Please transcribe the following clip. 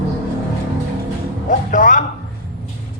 62